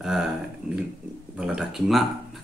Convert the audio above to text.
Ba lada kim lah na